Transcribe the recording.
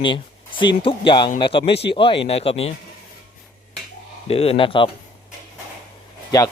นี่ซีลทุกอย่างนะครับ แม่ชีอ้อยนะครับนี่ เด้อนะครับ อยาก